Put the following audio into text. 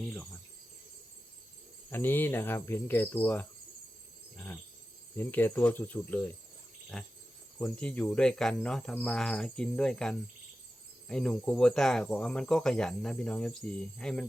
นี้หรอกครับ อันนี้นะครับเห็นแก่ตัว นะครับเห็นแก่ตัวสุดๆเลย นะ คนที่อยู่ด้วยกันเนาะทำมาหากินด้วยกัน ไอ้หนุ่มโคโบต้าก็มันก็ขยันนะพี่น้อง FC ให้มัน